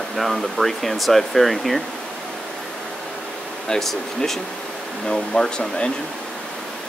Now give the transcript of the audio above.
Down the brake hand side fairing here. Excellent condition. No marks on the engine.